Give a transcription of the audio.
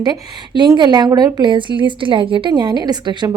Link എല്ലാം കൂടെ ഒരു പ്ലേ ലിസ്റ്റിലാക്കിയിട്ട് ഞാൻ ഡിസ്ക്രിപ്ഷൻ.